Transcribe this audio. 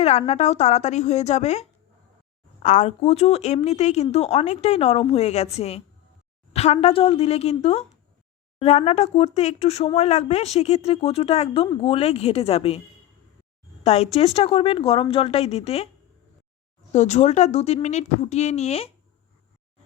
রান্নাটাও তাড়াতাড়ি হয়ে যাবে। আর কচু এমনিতেই কিন্তু অনেকটাই নরম হয়ে গেছে। ঠান্ডা জল দিলে কিন্তু রান্নাটা করতে একটু সময় লাগবে, সেক্ষেত্রে কচুটা একদম গলে ঘেটে যাবে। তাই চেষ্টা করবেন গরম জলটাই দিতে। তো ঝোলটা 2-3 মিনিট ফুটিয়ে নিয়ে।